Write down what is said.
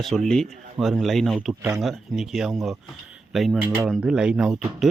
சொல்லி பாருங்க லைன் அவுத்து விட்டாங்க. இன்றைக்கி அவங்க லைன்மேன்லாம் வந்து லைன் அவுத்துட்டு.